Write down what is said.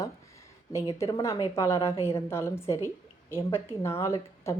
நீங்கள் திருமண அமைப்பாளராக இருந்தாலும் சரி, 84.